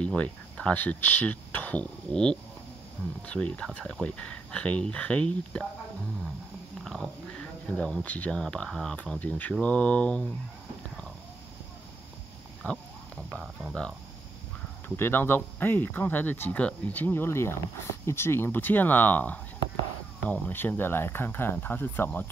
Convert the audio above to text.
因为它是吃土，所以它才会黑黑的。好，现在我们即将要把它放进去喽。好，我们把它放到土堆当中。哎，刚才这几个已经有一只已经不见了。那我们现在来看看它是怎么。